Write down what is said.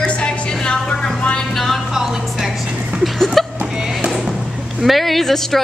Section, and I'll work on my non-falling section. Okay. Mary's a struggle.